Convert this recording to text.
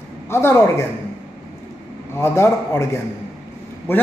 Other organ, other organ. বোঝা।